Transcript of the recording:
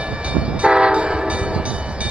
(no speech)